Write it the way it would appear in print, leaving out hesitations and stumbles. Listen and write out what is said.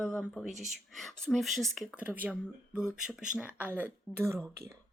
Wam powiedzieć. W sumie wszystkie, które wziąłem, były przepyszne, ale drogie.